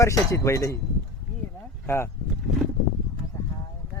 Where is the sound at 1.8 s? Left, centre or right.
Left.